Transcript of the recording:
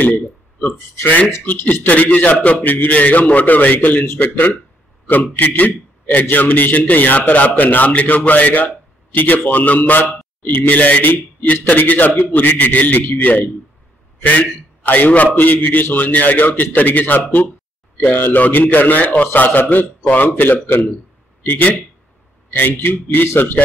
मिलेगा। तो फ्रेंड्स कुछ इस तरीके से आपका प्रीव्यू रहेगा motor vehicle inspector competitive examination का। यहाँ पर आपका नाम लिखा हुआ आएगा, ठीक है, phone number, email ID, इस तरीके से आपकी पूरी डिटेल लिखी हुई आएगी। Friends I hope आपको ये वीडियो समझ में आ गया हो किस तरीके से आपको लॉगिन करना है और साथ साथ में form fill up करना है, ठीक है। Thank you, please subscribe.